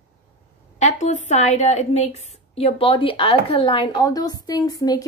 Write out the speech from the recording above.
Apple cider, it makes your body alkaline. All those things make